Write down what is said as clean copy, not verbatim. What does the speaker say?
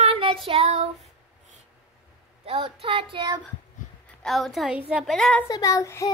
On the shelf. Don't touch him. I will tell you something else about him.